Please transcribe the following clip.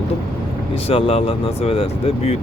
Oldum. İnşallah Allah nasip ederse de büyütüp.